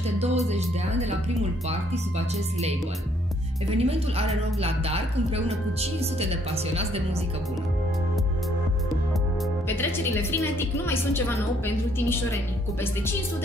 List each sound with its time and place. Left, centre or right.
0.2 s speech: centre
3.7 s speech: centre
9.7 s music: centre
10.4 s a woman's voice: centre